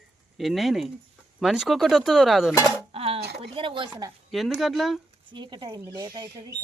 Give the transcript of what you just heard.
ఎన్ని అయినాయి? మనిషికి ఒక్కటి వస్తుందో రాదో? కొద్దిగానే పోసిన. ఎందుకు అట్లా? చీకటి అయింది, లేట్ అవుతుంది.